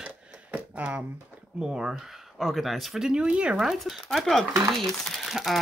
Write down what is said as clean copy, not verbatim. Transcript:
more organized for the new year, right? I brought these.